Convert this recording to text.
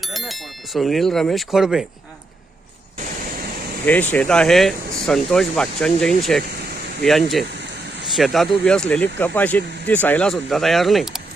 सुनील रमेश खोडपे. हे शेत आहे संतोष भागचंद जैन शेठ यांचे. शेतात उभी असलेली कपाशी दिसायला सुद्धा तयार नाही.